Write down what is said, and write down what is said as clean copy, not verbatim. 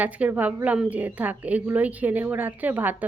আজকের ভাবলাম যে থাক, এগুলোই খেয়ে নেবো রাত্রে, ভাত।